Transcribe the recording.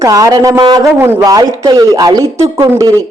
காரணமாக உன் வாழ்க்கையை அழித்துக் கொண்டிருக்கிறாய்.